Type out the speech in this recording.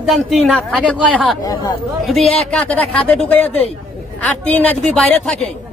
দেন 3 হাত থাকে কয় হাত? যদি এক হাত এটা খাদে ঢুকাইয়া দেই আর 3 হাত যদি বাইরে থাকে।